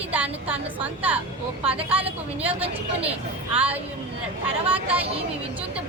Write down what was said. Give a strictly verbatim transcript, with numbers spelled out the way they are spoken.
దాన్ని తన సొంత పథకాలకు వినియోగించుకుని ఆ తర్వాత ఇవి విద్యుత్.